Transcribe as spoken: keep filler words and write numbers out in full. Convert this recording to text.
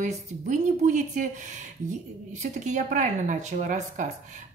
То есть вы не будете... Все-таки я правильно начала рассказ.